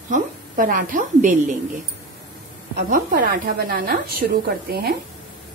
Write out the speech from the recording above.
हम पराठा बेल लेंगे। अब हम पराठा बनाना शुरू करते हैं।